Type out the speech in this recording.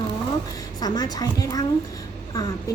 นาะสามารถใช้ได้ทั้ง เป็น